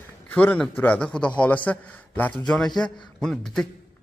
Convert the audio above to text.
Ko'rinib turadi, xudo xolasa. Latifjon aka, buni bitta.